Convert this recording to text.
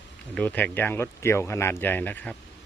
ดูแท็กยางรถเกี่ยวขนาดใหญ่นะครับ